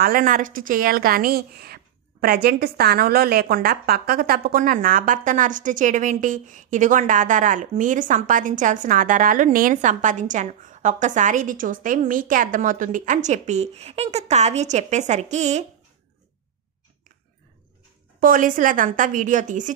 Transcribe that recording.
వాళ్ళని అరెస్ట్ చేయాలి కానీ ప్రజెంట్ స్థానంలో లేకుండా పక్కకు తప్పుకున్న నా భర్తను అరెస్ట్ చేయడం ఏంటి? ఇదిగోండి ఆధారాలు, మీరు సంపాదించాల్సిన ఆధారాలు నేను సంపాదించాను, ఒక్కసారి ఇది చూస్తే మీకే అర్థమవుతుంది అని చెప్పి ఇంకా కావ్య చెప్పేసరికి పోలీసులు అదంతా వీడియో తీసి.